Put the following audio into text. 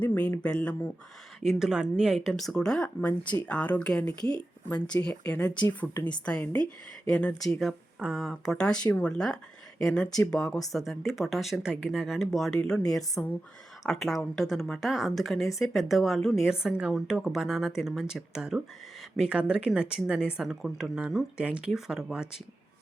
Main బెల్లము, ఇందులో అన్ని ఐటమ్స్ కూడా మంచి ఆరోగ్యానికి మంచి ఎనర్జీ ఫుడ్ని ఇస్తాయండి. ఎనర్జీగా పొటాషియం వల్ల ఎనర్జీ బాగా వస్తుందండి. పొటాషియం తగ్గినా కానీ బాడీలో నీరసం అట్లా ఉంటుందన్నమాట. అందుకనేసి పెద్దవాళ్ళు నీరసంగా ఉంటే ఒక బనానా తినమని చెప్తారు. మీకు అందరికీ నచ్చిందనేసి అనుకుంటున్నాను. Thank you for watching.